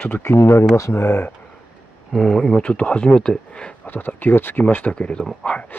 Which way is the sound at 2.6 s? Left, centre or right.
Left.